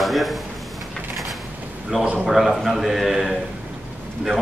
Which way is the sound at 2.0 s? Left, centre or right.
Centre.